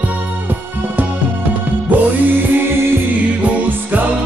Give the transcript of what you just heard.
Voy buscando.